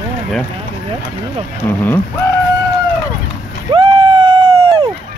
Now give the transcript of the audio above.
Yeah. That's beautiful. Mm-hmm. Woo!